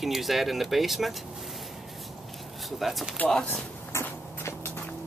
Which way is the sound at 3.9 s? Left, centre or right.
Left.